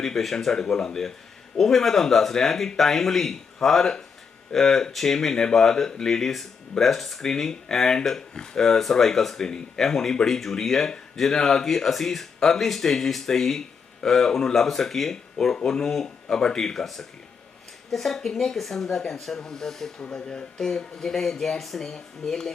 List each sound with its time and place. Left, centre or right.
0.0 s speech: centre
20.0 s speech: left
20.7 s speech: centre